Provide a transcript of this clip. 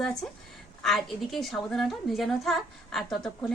আছে। আর এদিকে সাবুদানাটা ভেজানো থাক, আর ততক্ষণে।